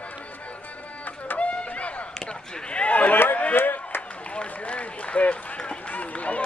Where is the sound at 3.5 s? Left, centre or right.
Left.